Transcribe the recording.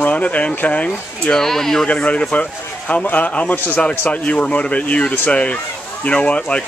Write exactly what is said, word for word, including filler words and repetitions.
Run at Ankang, you know, when you were getting ready to play, how, uh, how much does that excite you or motivate you to say, you know what, like,